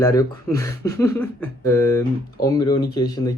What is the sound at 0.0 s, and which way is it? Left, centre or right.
Speech, centre.